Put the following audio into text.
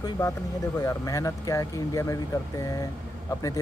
कोई बात नहीं है। देखो यार, मेहनत क्या है कि इंडिया में भी करते हैं, अपने देश।